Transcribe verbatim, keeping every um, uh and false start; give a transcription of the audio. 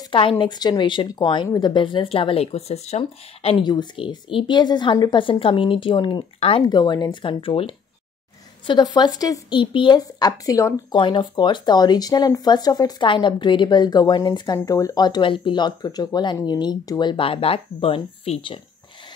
Kind next generation coin with a business level ecosystem and use case. E P S is one hundred percent community owned and governance controlled. So the first is E P S Epsilon coin, of course, the original and first of its kind upgradable governance control auto L P lock protocol and unique dual buyback burn feature.